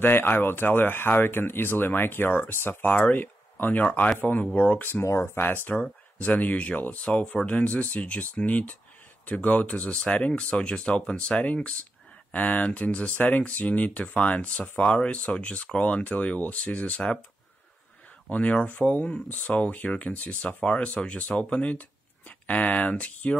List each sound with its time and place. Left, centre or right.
0.0 s speech: left
2.9 s speech: left
3.2 s a sound: left
3.8 s speech: left
4.2 s speech: left
5.0 s speech: left
5.8 s speech: left
13.1 s speech: left
18.3 s speech: left
18.8 s speech: centre
19.3 s speech: left